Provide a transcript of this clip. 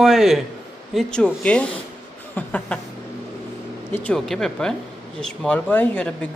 Boy, it's okay. It's okay, Peppa. You're a small boy, you're a big.